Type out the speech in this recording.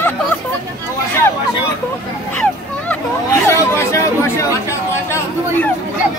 Wash out, wash out. Wash out, wash out, wash out.